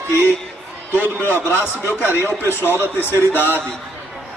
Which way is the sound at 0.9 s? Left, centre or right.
Left.